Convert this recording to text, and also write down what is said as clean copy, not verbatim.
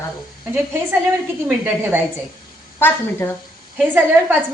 म्हणजे फेस आल्यावर किती मिनिटं ठेवायचे? 5 मिनिटं. फेस आल्यावर 5.